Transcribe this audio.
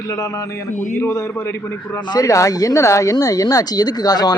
இல்லடா, நான் எனக்கு ஒரு 20,000 ரூபாய் ரெடி பண்ணி கொடுறா. சரிடா, என்னடா, என்ன ஆச்சு? எதுக்கு காசு?